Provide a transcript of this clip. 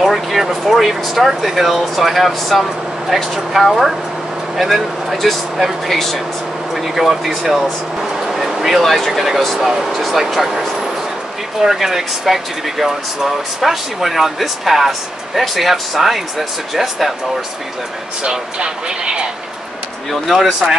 Lower gear before I even start the hill, so I have some extra power. And then I just am patient when you go up these hills and realize you're going to go slow, just like truckers. People are going to expect you to be going slow, especially when you're on this pass. They actually have signs that suggest that lower speed limit. So you'll notice I